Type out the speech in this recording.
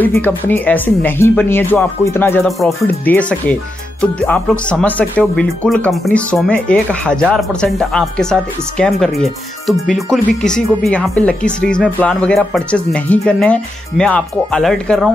भी कंपनी ऐसी नहीं बनी है जो आपको इतना ज़्यादा प्रॉफिट दे सके। तो आप लोग समझ सकते हो बिल्कुल कंपनी 100 में 1000% आपके साथ स्कैम कर रही है। तो बिल्कुल भी किसी को भी यहाँ पे लकी सीरीज में प्लान वगैरह परचेज नहीं करने हैं, मैं आपको अलर्ट कर रहा हूँ।